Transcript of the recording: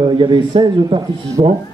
Il y avait 16 participants.